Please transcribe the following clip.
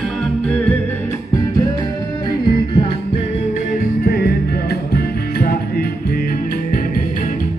Ceritane wis beda saiki.